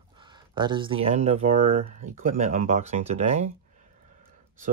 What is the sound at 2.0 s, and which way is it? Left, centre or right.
Speech, right.